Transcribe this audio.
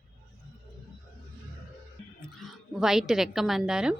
White రెక్క మందారం.